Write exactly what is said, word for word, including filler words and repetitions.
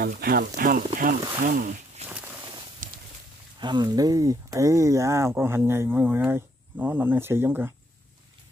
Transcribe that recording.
Hành hành hành hành hành hành đi. Ấy da, con hành nhầy mọi người ơi, nó nằm đang xì giống kìa.